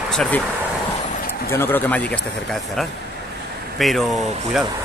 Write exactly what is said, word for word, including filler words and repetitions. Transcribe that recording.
Es decir, yo no creo que Magic esté cerca de cerrar, pero cuidado.